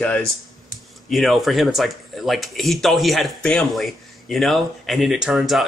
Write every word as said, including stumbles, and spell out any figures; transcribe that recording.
Because, you know, for him, it's like, like he thought he had a family, you know, and then it turns out.